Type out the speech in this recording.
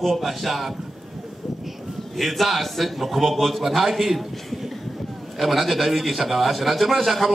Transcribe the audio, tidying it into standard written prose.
Bashaka izase no kubogozwa, nta kindi. Emwe, nanjye ndabigisha gabasha, nanje murashaka.